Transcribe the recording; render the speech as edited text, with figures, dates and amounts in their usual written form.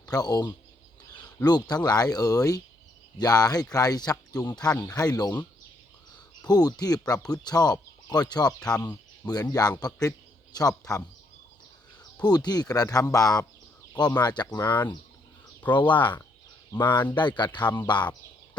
พระองค์ ลูกทั้งหลายเอ๋ย อย่าให้ใครชักจูงท่านให้หลง ผู้ที่ประพฤติชอบก็ชอบธรรมเหมือนอย่างพระคริสต์ชอบธรรม ผู้ที่กระทำบาปก็มาจากมาร เพราะว่ามารได้กระทำบาป